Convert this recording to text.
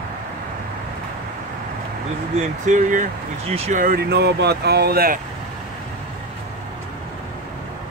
This is the interior, which you should already know about all that.